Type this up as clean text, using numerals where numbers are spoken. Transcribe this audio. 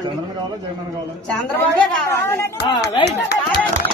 చంద్రబాబే కావాలి.